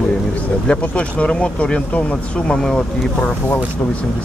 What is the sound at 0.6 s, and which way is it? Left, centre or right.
Speech, centre.